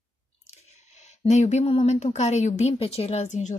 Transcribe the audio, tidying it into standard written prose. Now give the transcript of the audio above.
Ne iubim în momentul în care iubim pe ceilalți din jurul.